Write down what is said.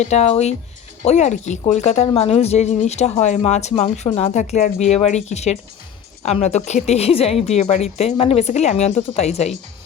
এটা ওই ওই আর কি, কলকাতার মানুষ যে জিনিসটা হয়, মাছ মাংস না থাকলে আর বিয়েবাড়ি কিসের? আমরা তো খেতেই যাই বিয়েবাড়িতে, মানে বেসিক্যালি আমি অন্তত তাই যাই।